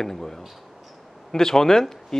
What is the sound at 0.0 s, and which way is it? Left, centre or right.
Speech, centre.